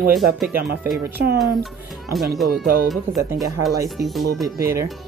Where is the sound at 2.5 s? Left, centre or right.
Right.